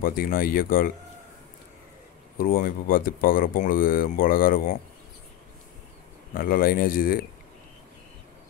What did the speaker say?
பார்த்திங்கன்னா ஐயக்கால் உருவமைப்பு பார்த்து பார்க்குறப்போ உங்களுக்கு ரொம்ப அழகாக இருக்கும். நல்ல லைனேஜ் இது.